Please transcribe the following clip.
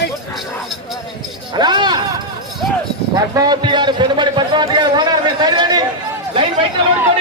అలా పద్మావతి గారు, పెనుమడి పద్మావతి గారు ఓనర్, మీ సైడ్ రండి. లైన్ బయట.